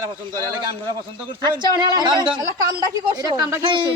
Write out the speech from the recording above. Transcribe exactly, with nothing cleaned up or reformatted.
পছন্দ হয় এলাকা আপনারা পছন্দ করছেন। আচ্ছা, মানে দাম দাম। এলা কামটা কি করছো? এটা কামটা কি করছো?